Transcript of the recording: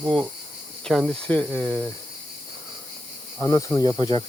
Bu kendisi anasını yapacak.